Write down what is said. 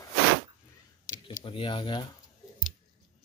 इसके ऊपर ये आ गया।